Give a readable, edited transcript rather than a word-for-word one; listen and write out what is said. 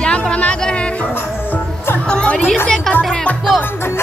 यहाँ पर हम आ गए हैं और इसे कहते हैं पोस्ट।